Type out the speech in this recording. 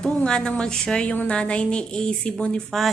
Ito nga nang mag-share yung nanay ni AC Bonifacio.